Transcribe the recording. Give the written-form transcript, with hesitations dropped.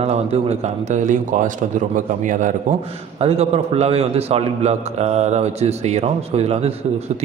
வந்து உங்களுக்கு அந்த இதுலேயும் காஸ்ட் வந்து ரொம்ப கம்மியாக தான் இருக்கும். அதுக்கப்புறம் ஃபுல்லாகவே வந்து சாலிட் பிளாக் தான் வச்சு செய்கிறோம். ஸோ இதில் வந்து சுற்றி.